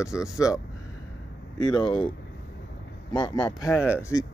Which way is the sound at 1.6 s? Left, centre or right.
Centre.